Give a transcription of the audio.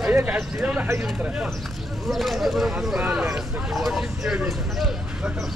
هياك عدي ولا حي الطريق.